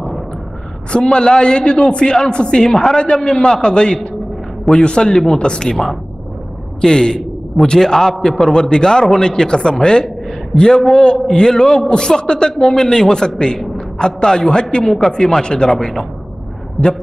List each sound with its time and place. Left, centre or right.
0.9 s a man's voice: left
2.7 s a man's voice: centre
3.4 s a man's voice: left
6.8 s a man's voice: left
12.5 s a man's voice: centre
15.8 s a man's voice: centre
16.8 s a man's voice: centre